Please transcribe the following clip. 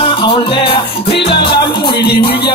anlèr. É la, la mouy li, oui,